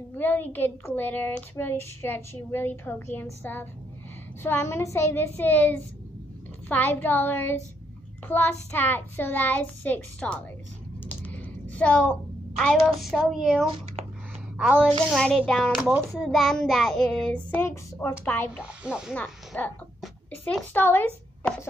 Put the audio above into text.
Really good glitter. It's really stretchy, really pokey and stuff. So I'm going to say this is $5 plus tax, so that is $6. So I will show you. I'll even write it down on both of them. That is $6 or $5. No, not $6.